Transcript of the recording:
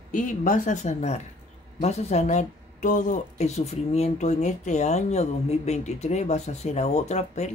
Y vas a sanar todo el sufrimiento en este año 2023. Vas a ser a otra persona.